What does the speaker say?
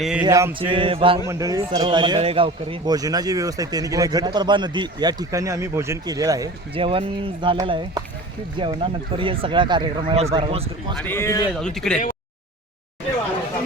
हे आमचे सर्व मंडळी, सर्व मंडळी गावकरी. भोजनाची व्यवस्था त्यांनी केली आहे. घटप्रभा नदी या ठिकाणी आम्ही भोजन केलेलं आहे. जेवण झालेलं आहे. जेवणानंतर हे सगळा कार्यक्रम आहे उभा राहून. अजून तिकडे.